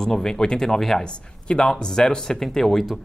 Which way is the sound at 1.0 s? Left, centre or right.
Centre.